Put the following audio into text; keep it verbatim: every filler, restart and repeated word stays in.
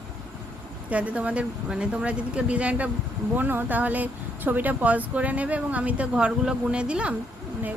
যাতে তোমাদের মানে তোমরা যদি কেউ ডিজাইনটা বোনো তাহলে ছবিটা পজ করে নেবে, এবং আমি তো ঘরগুলো গুনে দিলাম, মানে।